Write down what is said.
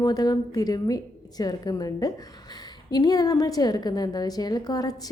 മോദകം തിരുമ്മി ചേർക്കുന്നുണ്ട്. ഇനി അത് നമ്മൾ ചേർക്കുന്നത് എന്താണെന്ന് വെച്ച് കഴിഞ്ഞാൽ കുറച്ച്